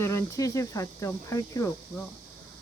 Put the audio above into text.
오늘은 74.8kg였고요.